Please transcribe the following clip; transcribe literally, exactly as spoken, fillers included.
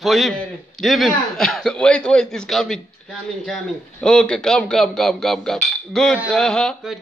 For him. Give him. Wait, wait, he's coming. Coming, coming. Okay, come, come, come, come, come. Good. Uh-huh. Good.